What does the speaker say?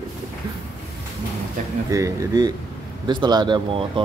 Oke, jadi setelah ada motor.